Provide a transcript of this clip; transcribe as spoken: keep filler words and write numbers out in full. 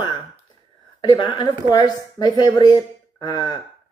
Di ba? And of course, my favorite, uh,